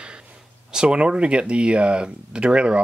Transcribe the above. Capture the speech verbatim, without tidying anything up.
So in order to get the, uh, the derailleur